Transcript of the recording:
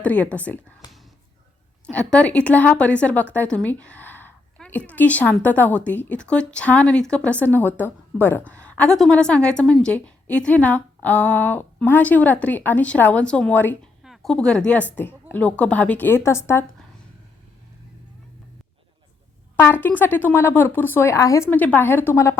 तरी येत असेल. तर इथला हा परिसर बघताय तुम्ही, इतकी शांतता होती, इतकं छान आणि इतकं प्रसन्न होतं. बरं, आता तुम्हाला सांगायचं म्हणजे इथे ना महाशिवरात्री आणि श्रावण सोमवारी खूप गर्दी असते, लोक भाविक येत असतात. पार्किंगसाठी तुम्हाला भरपूर सोय आहेच, म्हणजे बाहेर तुम्हाला.